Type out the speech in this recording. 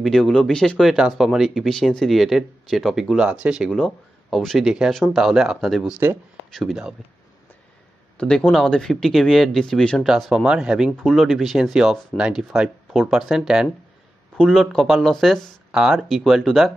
ভিডিওগুলো, বিশেষ করে transformer efficiency related যে টপিকগুলো আছে সেগুলো অবশ্যই দেখে আসুন, তাহলে আপনাদের বুঝতে সুবিধা হবে। তো দেখুন, আমাদের 50 kVA distribution transformer having full load efficiency of 95.4% and full load copper losses are equal to the